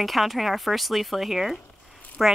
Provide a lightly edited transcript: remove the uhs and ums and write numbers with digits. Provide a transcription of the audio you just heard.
Encountering our first leaflet here.